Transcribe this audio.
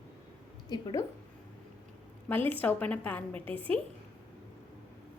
ఇప్పుడు మళ్ళీ స్టవ్ పైన ప్యాన్ పెట్టేసి.